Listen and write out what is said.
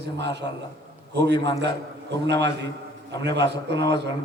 মাশাআল্লাহ, খুব ইমানদার, খুব নামাজি, আপনি 5 ওয়াক্ত নামাজ পড়েন।